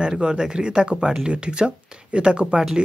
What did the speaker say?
गर्दाखेरि यताको पार्ट लियो, ठिक छ, यताको पार्ट लियो।